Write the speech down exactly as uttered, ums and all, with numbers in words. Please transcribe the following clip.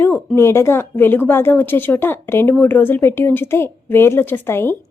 నీడగా వెలుగు బాగా వచ్చే చోట రెండు మూడు రోజులు పెట్టి ఉంచితే వేర్లు వచ్చేస్తాయి.